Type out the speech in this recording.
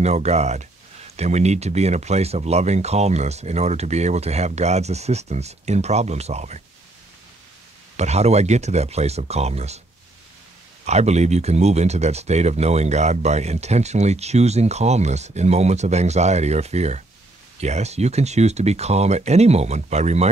Know God, then we need to be in a place of loving calmness in order to be able to have God's assistance in problem solving. But how do I get to that place of calmness? I believe you can move into that state of knowing God by intentionally choosing calmness in moments of anxiety or fear. Yes, you can choose to be calm at any moment by reminding